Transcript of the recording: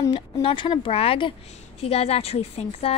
I'm not trying to brag if you guys actually think that.